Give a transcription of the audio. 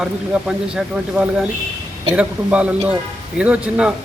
కార్మికులుగా పనిచేసేటువంటి వాళ్ళు కానీ, పేద కుటుంబాలలో ఏదో చిన్న